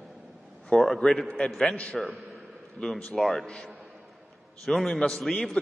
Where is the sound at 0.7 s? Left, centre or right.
Centre.